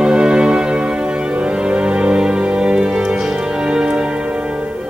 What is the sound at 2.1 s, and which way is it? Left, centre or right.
Music, centre.